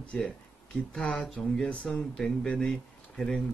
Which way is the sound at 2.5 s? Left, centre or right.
Centre.